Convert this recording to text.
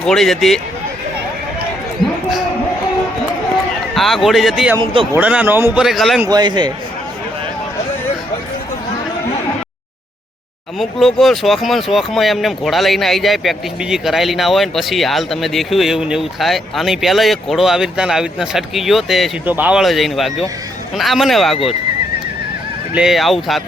ઘોડી જતી, આ ઘોડી જતી. અમુક તો ઘોડાના નોમ ઉપર એક કલંક હોય છે. અમુક લોકો શોખમાં ને શોખમાં એમને એમ ઘોડા લઈને આવી જાય, પ્રેક્ટિસ બીજી કરાયેલી ના હોય ને પછી હાલ તમે દેખ્યું એવું ને એવું થાય. આની પહેલાં એક ઘોડો આવી રીતના ને આવી રીતના સટકી ગયો, તે સીધો બાવળે જઈને વાગ્યો અને આ મને વાગ્યો છે. એટલે આવું થતું.